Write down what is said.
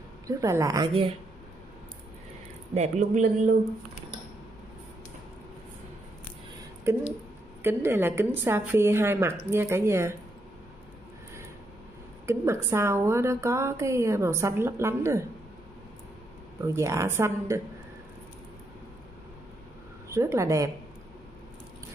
Rất là lạ nha. Đẹp lung linh luôn. Kính này là kính sapphire hai mặt nha cả nhà. Kính mặt sau á, nó có cái màu xanh lấp lánh nè, màu dạ xanh nè, rất là đẹp.